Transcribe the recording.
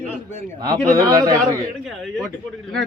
40 பேர் லேட் ஆயிட்டு இருக்கு.